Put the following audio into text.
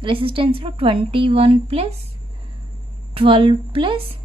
రెసిస్టెన్స్లో 21 plus 12 plus.